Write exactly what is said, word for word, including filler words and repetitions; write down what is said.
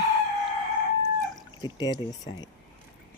പിറ്റേ ദിവസമായി.